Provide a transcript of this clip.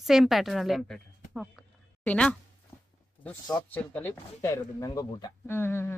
Same pattern ಅಲ್ಲಿ. Same pattern. ಓಕೆನಾ? ಇದು ಸಾಫ್ಟ್ ಸಿಲ್ಕ್ ಅಲ್ಲಿ ಬೂಟ ಇರೋದು, ಮ್ಯಾಂಗೋ ಬೂಟ. ಹ್ಞೂ ಹ್ಞೂ.